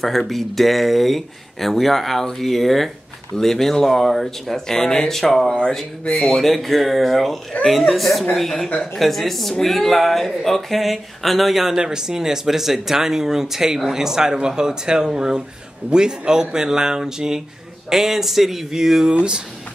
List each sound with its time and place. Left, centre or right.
0.3 s speech: centre
5.2 s speech: centre
7.5 s speech: left
7.9 s speech: centre
19.0 s speech: right